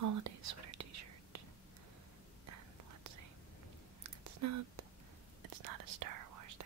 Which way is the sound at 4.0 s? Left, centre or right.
Right.